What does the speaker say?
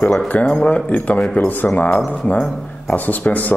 Pela Câmara e também pelo Senado, né, a suspensão.